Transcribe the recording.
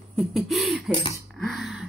Ayan siya.